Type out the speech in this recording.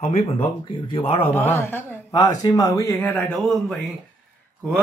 Không biết mình bỏ củ kiệu chưa, bỏ rồi mà không? Xin mời quý vị nghe đầy đủ hương vị của.